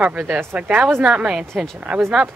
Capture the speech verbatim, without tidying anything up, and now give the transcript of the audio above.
Cover this. Like, that was not my intention. I was not